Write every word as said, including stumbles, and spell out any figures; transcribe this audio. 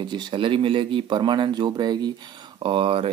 Salary मिलेगी, permanent job रहेगी और।